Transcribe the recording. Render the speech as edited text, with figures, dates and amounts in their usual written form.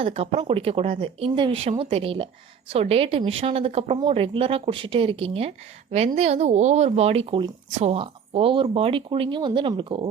அதுக்கப்புறம் குடிக்கக்கூடாது, இந்த விஷயமும் தெரியல. So date miss ஆனதுக்கப்புறமும் ரெகுலராக குடிச்சிட்டே இருக்கீங்க. வெந்தயம் வந்து over body cooling. So over body கூலிங்கும் வந்து நம்மளுக்கு.